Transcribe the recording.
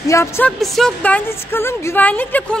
Yapacak bir şey yok. Bence çıkalım, güvenlikle konuşalım.